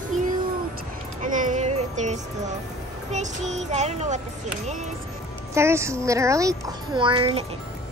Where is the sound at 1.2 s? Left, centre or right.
Right.